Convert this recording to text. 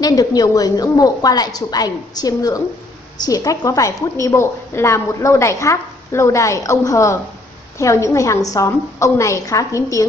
Nên được nhiều người ngưỡng mộ qua lại chụp ảnh, chiêm ngưỡng. Chỉ cách có vài phút đi bộ là một lâu đài khác, lâu đài ông Hờ. Theo những người hàng xóm, ông này khá kín tiếng.